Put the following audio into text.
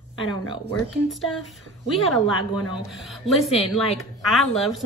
I don't know, work and stuff. We had a lot going on. Listen, like, I love